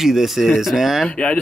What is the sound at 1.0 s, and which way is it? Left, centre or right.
Speech, left.